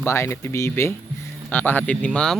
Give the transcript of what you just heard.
Bahay ni Tibibe. Pahatid ni Ma'am.